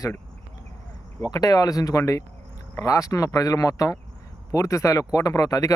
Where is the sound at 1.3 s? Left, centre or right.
Left.